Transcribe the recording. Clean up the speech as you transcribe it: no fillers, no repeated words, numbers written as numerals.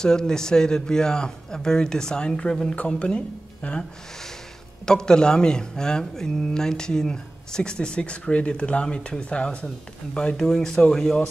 Certainly say that we are a very design-driven company. Yeah. Dr. Lamy in 1966 created the Lamy 2000, and by doing so he also